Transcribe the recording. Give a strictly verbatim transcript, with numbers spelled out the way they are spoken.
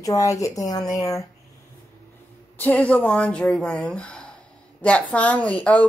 Drag it down there to the laundry room that finally opened.